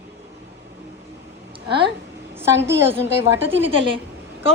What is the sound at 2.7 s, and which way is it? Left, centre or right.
Speech, centre.